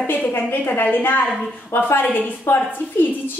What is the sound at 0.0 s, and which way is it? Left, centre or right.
Speech, left.